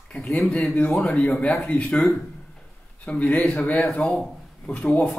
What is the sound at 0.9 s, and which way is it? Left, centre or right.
Speech, centre.